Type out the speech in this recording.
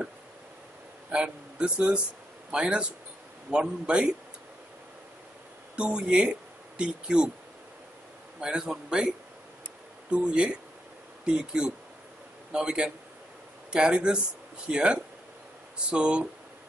And this is minus 1 by 2a t cube, minus 1 by 2a t cube. Now we can carry this here. So